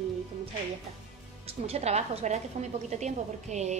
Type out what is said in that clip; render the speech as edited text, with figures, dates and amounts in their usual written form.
con mucha belleza. Pues con mucho trabajo, es verdad que fue muy poquito tiempo porque